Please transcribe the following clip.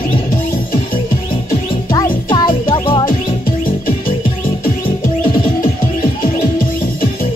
Side, side, double.